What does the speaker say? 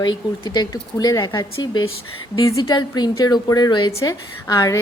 এই কুর্তিটা একটু খুলে দেখাচ্ছি, বেশ ডিজিটাল প্রিন্টের ওপরে রয়েছে। আর